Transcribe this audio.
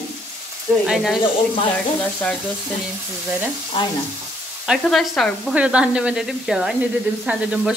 Aynen Böyle böyle şu şekilde olmazdı. arkadaşlar, göstereyim sizlere. Aynen. Arkadaşlar bu arada anneme dedim ki, anne dedim sen dedim baş